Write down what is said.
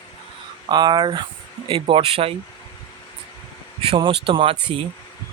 আর এই বর্ষায় সমস্ত মাছই।